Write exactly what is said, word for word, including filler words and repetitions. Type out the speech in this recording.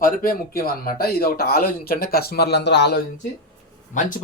పరుపే ముఖ్యం అనమాట. ఇది ఒకటి ఆలోచించండి, కస్టమర్లు అందరూ ఆలోచించి మంచి.